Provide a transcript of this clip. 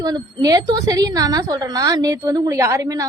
வந்து நேத்தும் சரி, நான் என்ன சொல்றேன்னா, நேத்து வந்து உங்களை யாருமே நான்.